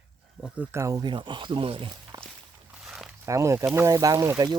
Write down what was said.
บ่คือเก่าพี่น้อง ซุมื้อนี้ บางมื้อก็เมื่อย บางมื้อก็อยู